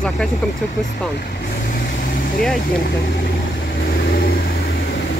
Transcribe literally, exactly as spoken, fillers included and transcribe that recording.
Заказником Теплый стан. Реагенты.